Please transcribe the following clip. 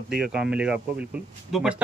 का काम मिलेगा आपको बिल्कुल। दुपट्टा।